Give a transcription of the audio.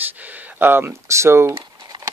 So.